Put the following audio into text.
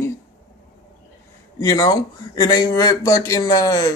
You know? It ain't fucking.